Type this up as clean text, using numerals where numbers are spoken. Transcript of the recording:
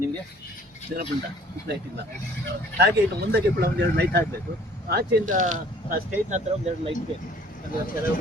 ನಿಮಗೆ ನೆನಪುಂಟ? ಲೈಟ್ ಇಲ್ಲ. ಹಾಗೆ ಇನ್ನು ಮುಂದಕ್ಕೆ ಕೂಡ ಒಂದೆರಡು ಲೈಟ್ ಹಾಕಬೇಕು. ಆಚೆಯಿಂದ ಆ ಸ್ಟೇಜ್ನ ಹತ್ರ ಒಂದೆರಡು ಲೈಟ್ ಬೇಕು. ಅಂದರೆ ಕೆಲವು.